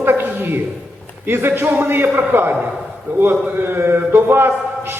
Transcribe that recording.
Так і є. І за чого в мене є прохання от, до вас.